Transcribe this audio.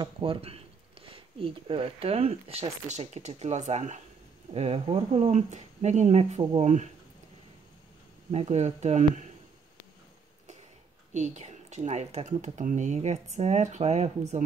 Akkor így öltöm, és ezt is egy kicsit lazán horgolom, megint megfogom, megöltöm, így csináljuk, tehát mutatom még egyszer, ha elhúzom,